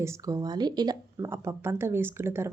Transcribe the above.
వేసుకోవాలి. ఇలా ఆ పప్పు అంతా వేసుకున్న తర్వాత.